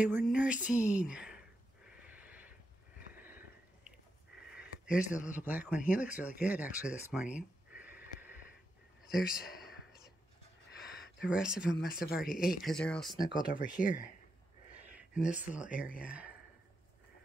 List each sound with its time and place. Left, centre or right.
0.0 s speech: centre
1.9 s a sound: centre
4.4 s speech: centre
11.1 s speech: centre
12.1 s speech: left
12.4 s speech: centre
13.5 s speech: left
15.0 s speech: centre